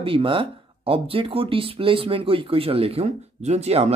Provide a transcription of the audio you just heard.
बीमा अब्जेक्टको डिस्प्लेसमेन्टको इक्वेसन लेख्यौँ, जुन चाहिँ हामीलाई।